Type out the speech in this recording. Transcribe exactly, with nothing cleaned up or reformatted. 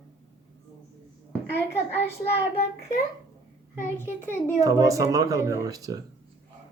Arkadaşlar bakın. Hareket ediyor Tabağı salla bakalım bacakları. yavaşça.